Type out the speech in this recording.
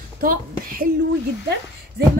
طقم حلو جدا زي ما.